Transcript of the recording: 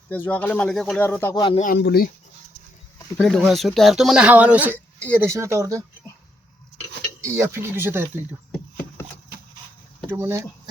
এতিয়া যোৱাকালি মালিকে ক'লে আৰু তাকো আন আন বুলি। ইফালে দেখুৱাই আছোঁ, টায়াৰটো মানে হাৱা লৈছে। ইয়ে দেখিছে না টায়াৰটো? ইয়া ফিকি গৈছে টায়াৰটো। এইটো মানে।